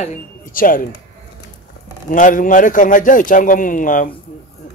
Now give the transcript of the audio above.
Icyarimwe. Mwareka nkajyayo cyangwa?